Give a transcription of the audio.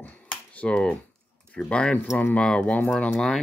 So if you're buying from Walmart online,